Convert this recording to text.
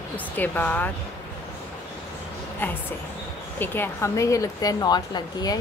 उसके बाद ऐसे, ठीक है। हमें ये लगता है नॉट लग गई है।